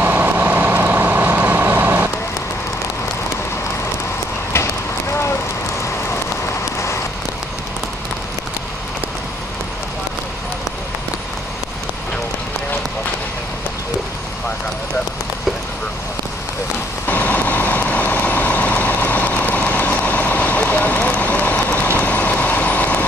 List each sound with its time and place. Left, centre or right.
0.0 s vehicle: right
17.1 s vehicle: left